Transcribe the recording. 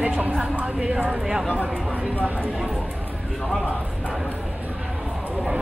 你重新開機咯，你又。應該係喎，原來開埋。